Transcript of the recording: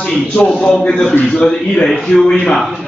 是做功叫做比做是 E 等于 QV 嘛。